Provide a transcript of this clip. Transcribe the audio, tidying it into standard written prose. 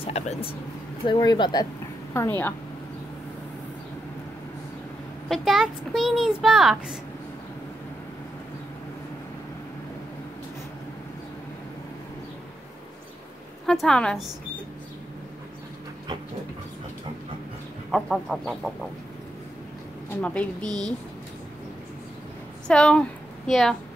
Happens. Because I worry about that hernia. But that's Queenie's box. Huh, Thomas? And my baby bee. So, yeah.